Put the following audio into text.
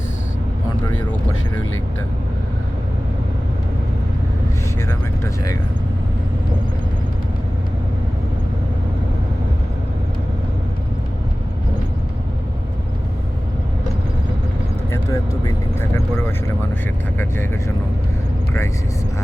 অন্টারিওর ওপাশের ওই লেকটা সেরাম একটা জায়গা। এত এত বিল্ডিং থাকার পরেও আসলে মানুষের থাকার জায়গার জন্য ক্রাইসিস।